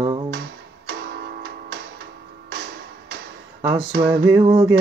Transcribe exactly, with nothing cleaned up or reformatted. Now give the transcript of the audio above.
I swear we will get.